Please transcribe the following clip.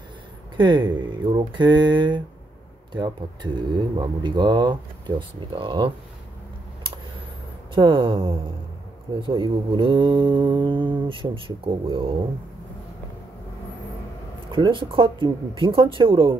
오케이, 요렇게 대화 파트 마무리가 되었습니다. 자, 그래서 이 부분은 시험 칠 거고요. 클래스 카드 빈칸 채우라고.